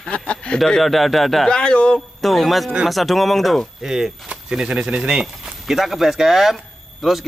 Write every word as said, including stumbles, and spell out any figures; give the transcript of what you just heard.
Udah, udah, udah, udah, udah. Udah, ayo. Tuh, Mas Mas Ado ngomong tuh. Eh, sini, sini, sini, sini. Kita ke base camp, terus.